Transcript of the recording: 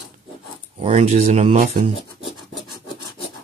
Oranges in a muffin.